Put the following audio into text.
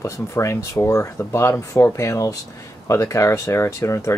With some frames for the bottom four panels are the Kyocera 230